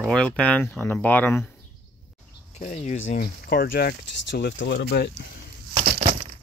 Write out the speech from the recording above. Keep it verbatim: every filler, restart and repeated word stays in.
Oil pan on the bottom. Okay, using car jack just to lift a little bit.